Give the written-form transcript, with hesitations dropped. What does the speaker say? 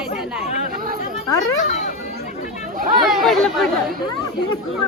अरे, पडलं पडलं.